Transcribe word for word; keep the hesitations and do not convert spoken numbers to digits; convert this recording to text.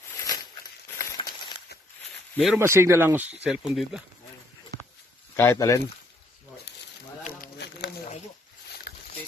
Meron ba signal ang cellphone dito? Kahit alin?